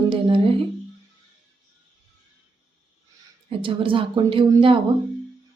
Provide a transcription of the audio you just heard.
देणार आहे. याच्यावर झाकून ठेवून द्यावं.